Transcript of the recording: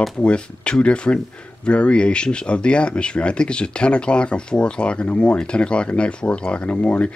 Up with two different variations of the atmosphere. I think it's at 10 o'clock and 4 o'clock in the morning, 10 o'clock at night, 4 o'clock in the morning.